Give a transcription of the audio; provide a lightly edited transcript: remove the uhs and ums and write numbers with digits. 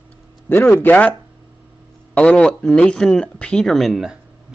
Then we've got a little Nathan Peterman.